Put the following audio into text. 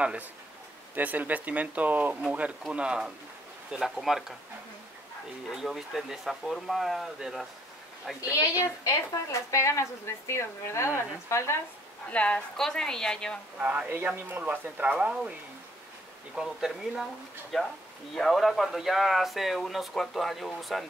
Es el vestimento mujer cuna de la comarca. Y ellos visten de esa forma, de las... Y ellas estas las pegan a sus vestidos, ¿verdad? A las faldas, las cosen y ya llevan. Ah, ellas mismas lo hacen trabajo y cuando terminan, ya. Y ahora cuando ya hace unos cuantos años usan.